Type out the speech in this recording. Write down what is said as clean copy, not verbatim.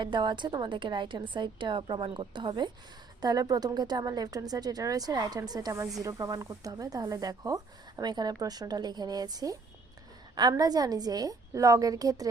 দেওয়া আছে, তোমাদেরকে right hand side প্রমাণ করতে হবে। তাহলে প্রথম ক্ষেত্রে আমার left hand side এটা রয়েছে, right hand side আমার জিরো প্রমাণ করতে হবে। তাহলে দেখো, আমি এখানে প্রশ্নটা লিখে নিয়েছি। আমরা জানি যে লগের ক্ষেত্রে